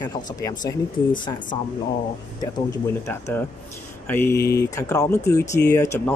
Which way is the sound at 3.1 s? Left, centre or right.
Centre.